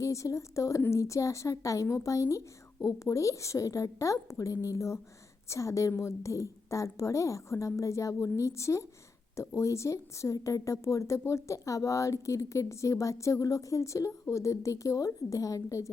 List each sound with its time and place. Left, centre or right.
0.0 s a woman's voice: left